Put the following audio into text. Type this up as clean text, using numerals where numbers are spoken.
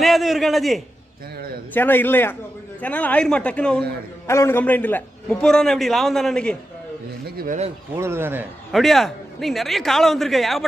எதுவும் இருக்கா அண்ணாச்சி? சென்னை இல்லையா? சென்னையில் ஆயிருமா டக்குன்னு? அதில் ஒன்றும் கம்ப்ளைண்ட் இல்லை. 30 ரூபான்னு எப்படி லாபம் தானே இன்னைக்கு? இன்னைக்கு விலை கூடுதல் தானே. அப்படியா? இன்னைக்கு நிறைய காலம் வந்திருக்கு. ஏகப்பட்ட.